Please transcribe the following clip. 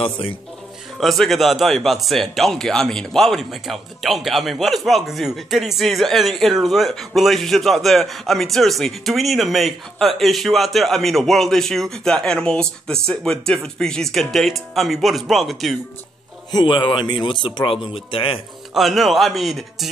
Nothing. I was thinking that I thought you were about to say a donkey. I mean, why would you make out with a donkey? I mean, what is wrong with you? Can you see any interrelationships out there? I mean, seriously, do we need to make an issue out there? I mean, a world issue that animals that sit with different species can date? I mean, what is wrong with you? Well, I mean, what's the problem with that? No, I mean, do